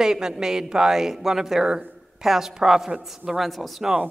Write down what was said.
Statement made by one of their past prophets, Lorenzo Snow.